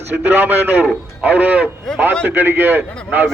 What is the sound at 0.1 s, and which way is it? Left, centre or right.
A man's voice, right.